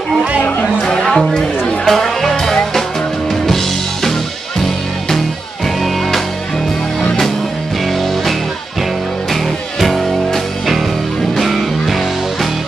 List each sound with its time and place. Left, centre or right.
0.1 s speech: right
0.7 s music: left; by 4.1 s centre
9.3 s music: centre